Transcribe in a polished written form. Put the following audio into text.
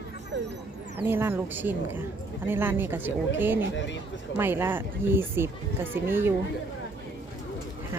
อันนี้ร้านลูกชิ้นค่ะ อันนี้ร้านนี้ก็สิโอเคเนี่ยไม้ละ20ก็สิมีอยู่